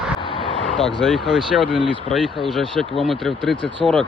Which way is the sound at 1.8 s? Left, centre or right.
Centre.